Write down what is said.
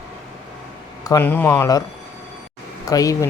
கண்மாளர், கைவினை.